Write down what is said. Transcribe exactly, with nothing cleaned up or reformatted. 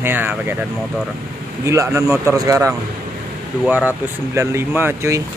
Ya, pakai dan motor. Gila dan motor sekarang dua ratus sembilan puluh lima cuy.